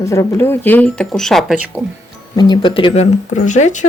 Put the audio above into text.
Зроблю їй таку шапочку. Мені потрібен кружечок.